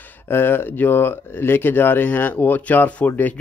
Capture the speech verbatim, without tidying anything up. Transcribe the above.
जो लेके जा रहे हैं वो चार फुट डिश।